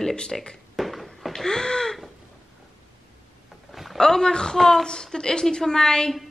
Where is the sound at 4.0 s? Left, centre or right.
Centre.